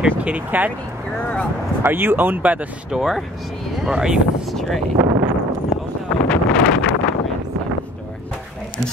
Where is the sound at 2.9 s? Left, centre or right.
Centre.